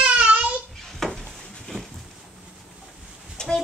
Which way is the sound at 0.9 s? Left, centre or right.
Centre.